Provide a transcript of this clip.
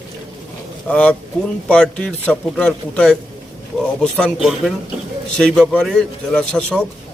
কোন পার্টির সাপোর্টার কোথায় অবস্থান করবেন সেই ব্যাপারে জেলা শাসক।